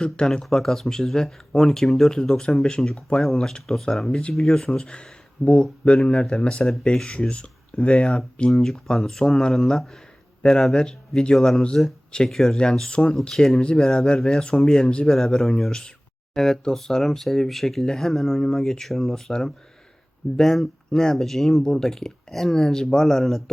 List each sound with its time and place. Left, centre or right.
0.0 s speech: centre
8.5 s speech: centre
11.3 s speech: centre
12.5 s speech: centre
13.2 s speech: centre
14.8 s speech: centre
15.1 s speech: centre
19.3 s speech: centre